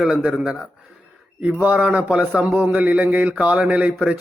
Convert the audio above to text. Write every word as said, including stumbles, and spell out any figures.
உயிரிழந்திருந்தனர். இவ்வாறான பல சம்பவங்கள் இலங்கையில் காலநிலை பிரச்சினை.